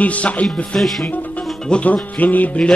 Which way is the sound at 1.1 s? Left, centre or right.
Left.